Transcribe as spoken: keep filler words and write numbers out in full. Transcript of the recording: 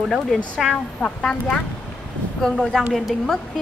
Đấu điện sao hoặc tam giác. Cường độ dòng điện định mức khi.